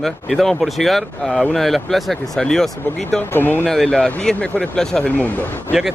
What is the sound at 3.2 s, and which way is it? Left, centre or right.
Speech, left.